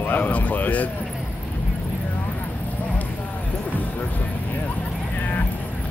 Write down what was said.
That was close. Did. I think if you throw something in.